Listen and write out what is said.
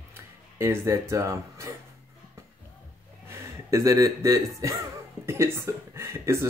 Is that it's a